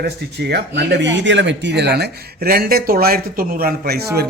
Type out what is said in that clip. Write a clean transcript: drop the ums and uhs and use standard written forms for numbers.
Stitch ചെയ്യാം. നല്ല വീതിയുള്ള മെറ്റീരിയൽ ആണ്. 2990 ആണ് പ്രൈസ് വരുന്നത്.